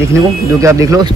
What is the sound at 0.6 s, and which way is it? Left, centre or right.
Speech, centre.